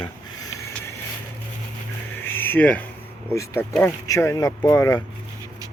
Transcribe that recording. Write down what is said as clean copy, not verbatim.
Ще ось така чайна пара.